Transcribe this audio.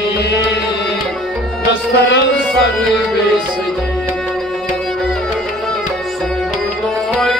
Gösteren sarı besini.